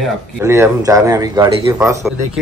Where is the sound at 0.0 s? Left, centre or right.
Centre.